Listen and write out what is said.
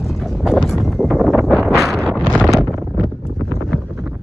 (no speech)